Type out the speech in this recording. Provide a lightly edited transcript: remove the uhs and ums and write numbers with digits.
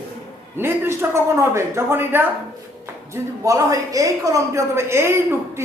নির্দিষ্ট কখন হবে? যখন এটা যদি বলা হয় এই কলমটি অথবা এই লোকটি।